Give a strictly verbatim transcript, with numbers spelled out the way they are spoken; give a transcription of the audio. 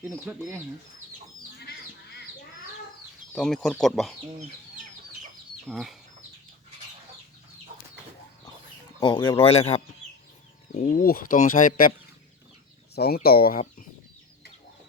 ที่หนึ่งคลิปอีก ต้องมีคนกดบ่ อ่ะ ออกเรียบร้อยแล้วครับ อู้ต้องใช้แป๊บ สองต่อครับ